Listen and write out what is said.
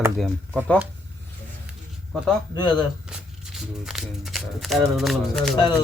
দিয়াম। কত কত? 2000। 2, 3, 4। 4000 লাগবে। 4000।